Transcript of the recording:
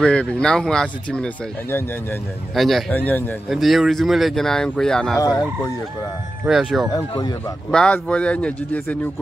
Baby, na ho ase team ne sɛ. Ɛnyɛ, nyɛ, nyɛ, nyɛ, nyɛ. Ɛnyɛ. Ɛnyɛ, nyɛ, nyɛ. Nti yɛ resume league na ɛnkɔ yie anaasɛ? Ah, ɛnkɔ yie koraa. Woyɛ sure? Ɛnkɔ yie baako. Baas bɔ ɛnyɛ gyidie sɛ new.